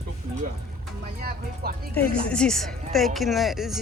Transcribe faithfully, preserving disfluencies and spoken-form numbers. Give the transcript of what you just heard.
Take this, take in uh, this.